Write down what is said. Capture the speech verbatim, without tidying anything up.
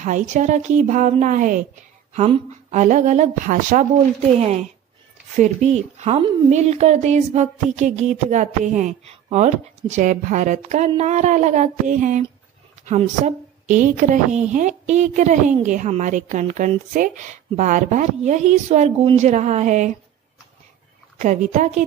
भाईचारा की भावना है। हम अलग अलग भाषा बोलते हैं, फिर भी हम मिलकर देशभक्ति के गीत गाते हैं और जय भारत का नारा लगाते हैं। हम सब एक रहे हैं, एक रहेंगे। हमारे कण कण से बार बार यही स्वर गूंज रहा है। कविता के।